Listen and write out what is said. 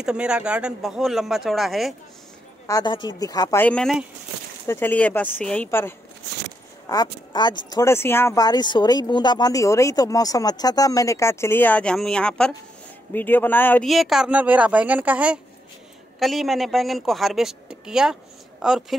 तो मेरा गार्डन बहुत लंबा चौड़ा है, आधा चीज़ दिखा पाए मैंने। तो चलिए बस यहीं पर आप आज थोड़े सी यहाँ बारिश हो रही, बूंदाबांदी हो रही, तो मौसम अच्छा था। मैंने कहा चलिए आज हम यहाँ पर वीडियो बनाएं। और ये कॉर्नर मेरा बैंगन का है, कल ही मैंने बैंगन को हार्वेस्ट किया और फिर।